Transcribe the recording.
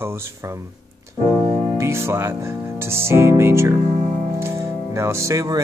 From B flat to C major. Now say we're